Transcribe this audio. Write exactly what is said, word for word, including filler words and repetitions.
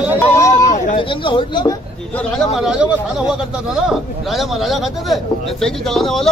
Chicken का hotel में जो राजा महाराजाओं का खाना हुआ करता था ना, राजा महाराजा खाते थे, साइकिल चलाने वाला।